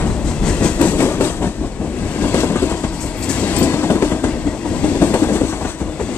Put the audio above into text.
(no speech)